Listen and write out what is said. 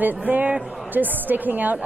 It there, just sticking out.